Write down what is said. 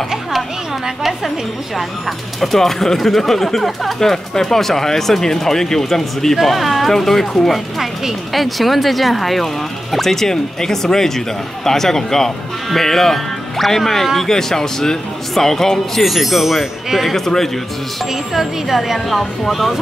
哎，好硬哦，难怪盛平不喜欢躺。对啊，对，哎，抱小孩，盛平很讨厌给我这样直立抱，这样都会哭啊。太硬。哎，请问这件还有吗？这件 X Rage 的，打一下广告，没了，开卖1个小时扫空，谢谢各位对 X Rage 的支持。你设计的连老婆都。